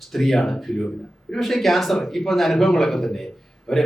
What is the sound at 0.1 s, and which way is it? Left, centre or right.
A man's voice, centre.